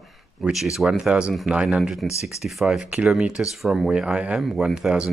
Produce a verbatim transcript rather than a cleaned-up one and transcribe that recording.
which is one thousand nine hundred sixty-five kilometers from where I am, one thousand.